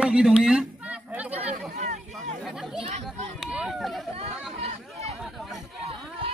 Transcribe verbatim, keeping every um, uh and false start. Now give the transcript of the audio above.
Ong·e dongenga.